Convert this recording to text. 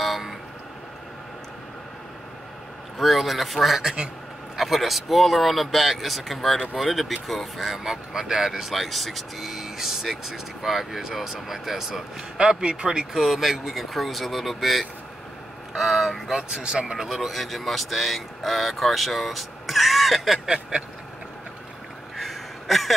Grill in the front. I put a spoiler on the back. It's a convertible. It'll be cool for him. My dad is like 66, 65 years old, something like that. So that'd be pretty cool. Maybe we can cruise a little bit. Go to some of the little engine Mustang car shows.